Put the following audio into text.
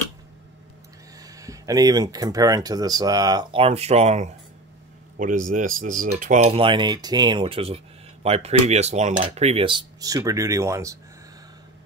And even comparing to this Armstrong, what is this? This is a 12918, which was one of my previous Super Duty ones.